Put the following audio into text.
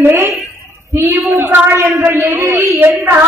திமுக என்ற எதிரி எந்த